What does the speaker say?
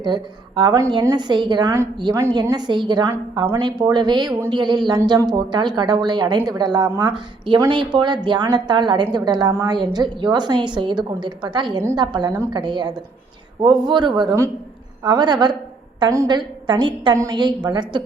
அவன் என்ன செய்கிறான், இவன் என்ன செய்கிறான், அவனைப் போலவே உண்டியலில் லஞ்சம் போட்டால் கடவுளை அடைந்து விடலாமா, இவனைப் போல தியானத்தால் அடைந்து விடலாமா என்று யோசனை செய்து கொண்டிருப்பதால் எந்த பலனும் கிடையாது. ஒவ்வொருவரும் அவரவர் தங்கள் தனித்தன்மையை வளர்த்து.